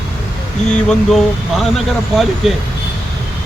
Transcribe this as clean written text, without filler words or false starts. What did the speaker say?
ಈ ಒಂದು ಮಹಾನಗರ ಪಾಲಿಕೆ.